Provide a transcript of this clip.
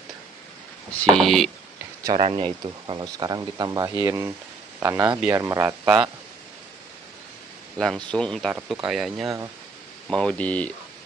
si corannya itu. Kalau sekarang ditambahin tanah biar merata, langsung ntar tuh kayaknya mau di.